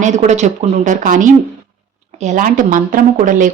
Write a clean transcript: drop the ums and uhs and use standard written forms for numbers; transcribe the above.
అనేది కూడా చెప్పుకుంటుంటారు. కానీ ఎలాంటి మంత్రము కూడా.